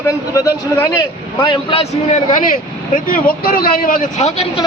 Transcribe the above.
Federation కానీ, మా employees union కానీ ప్రతి ఒక్కరూ కానీ మాకు సహకరించడం.